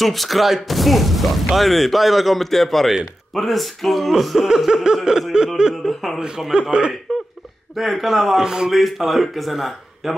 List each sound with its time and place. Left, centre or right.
0.0 s speech: centre
4.6 s a sound: centre
7.1 s laughter: centre
7.7 s speech: centre